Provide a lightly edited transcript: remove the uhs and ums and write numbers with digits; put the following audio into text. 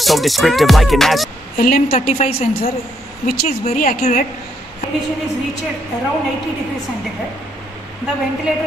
So descriptive like an LM35 sensor, which is very accurate. Condition is reached around 80 degrees centigrade. The ventilator